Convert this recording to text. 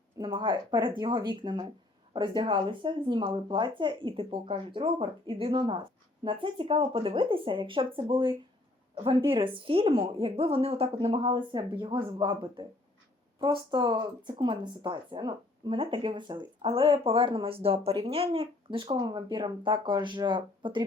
Перед його вікнами роздягалися, знімали плаття і, типу, кажуть: "Роберт, іди до нас". На це цікаво подивитися, якщо б це були вампіри з фільму, якби вони отак от намагалися б його звабити. Просто це кумедна ситуація. Ну, мене таке веселить. Але повернемось до порівняння. Книжковим вампірам також потрібно.